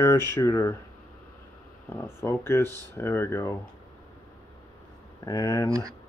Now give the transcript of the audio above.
Airshooter. Focus, there we go. And